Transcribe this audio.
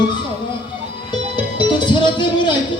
তোর ছাড়া যে মুই রাইতে।